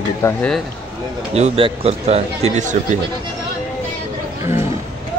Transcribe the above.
लिता है, you bag करता 30 रुपये है।